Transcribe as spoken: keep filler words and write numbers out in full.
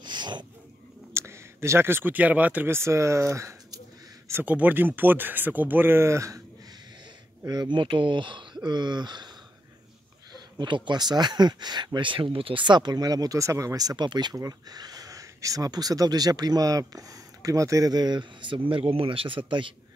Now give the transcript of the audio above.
Deja a crescut iarba, trebuie să, să cobor din pod, să cobor uh, moto, uh, motocoasa, mai știu, motosapă, mai la motosapă, că mai săpa pe aici pe acolo. Și să mă apuc să dau deja prima, prima tăiere de, să merg o mână, așa, să tai.